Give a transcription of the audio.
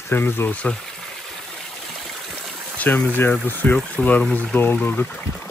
Temiz olsa. İçeceğimiz yerde su yok. Sularımızı doldurduk.